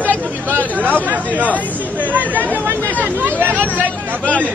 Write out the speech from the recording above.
Enough is enough.